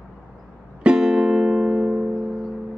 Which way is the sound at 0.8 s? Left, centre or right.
Centre.